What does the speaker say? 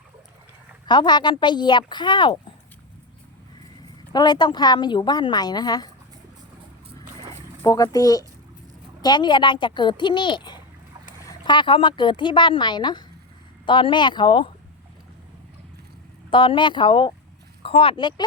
เขาพากันไปเหยียบข้าว ก็เลยต้องพามาอยู่บ้านใหม่นะคะ ปกติแก๊งเลียดังจะเกิดที่นี่ พาเขามาเกิดที่บ้านใหม่เนาะ ตอนแม่เขาคลอดเล็ก